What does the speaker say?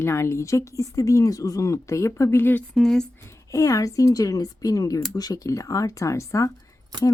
İlerleyecek. İstediğiniz uzunlukta yapabilirsiniz. Eğer zinciriniz benim gibi bu şekilde artarsa